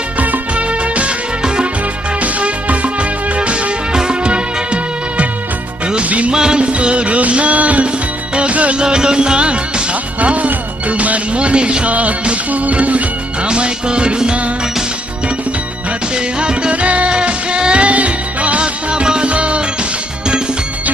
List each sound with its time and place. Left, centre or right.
0.2 s music: right
2.2 s music: right
6.3 s music: centre; by 7.9 s right
8.4 s music of bollywood: right
8.8 s music: right
13.5 s music: right
16.1 s music: right